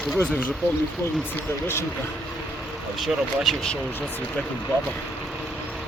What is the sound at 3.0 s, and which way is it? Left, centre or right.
Speech, centre.